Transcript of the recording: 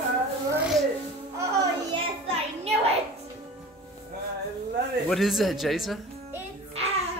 I love it. Oh yes, I knew it. I love it. What is that, Jason? It's